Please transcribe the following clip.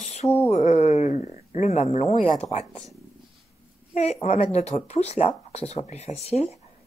Sous le mamelon et à droite. Et on va mettre notre pouce là pour que ce soit plus facile.